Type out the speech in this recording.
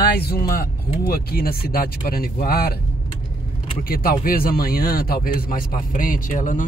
Mais uma rua aqui na cidade de Paranaiguara, porque talvez amanhã, talvez mais para frente, ela não